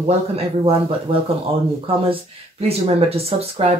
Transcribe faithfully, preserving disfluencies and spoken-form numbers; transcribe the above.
Welcome everyone, but welcome all newcomers. Please remember to subscribe.